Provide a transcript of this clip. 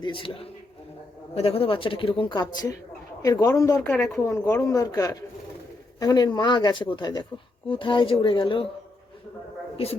দিয়েছিল। ওই দেখো তো বাচ্চাটা কীরকম কাঁদছে। এর গরম দরকার, এখন গরম দরকার। এখন এর মা গেছে কোথায় দেখো, কোথায় যে উড়ে গেল। কিছু।